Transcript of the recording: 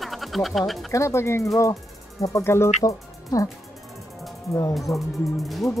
Laka, kana paging raw nga pagkaluto. La zombie.